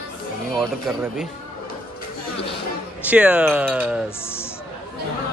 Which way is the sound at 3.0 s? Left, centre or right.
Centre.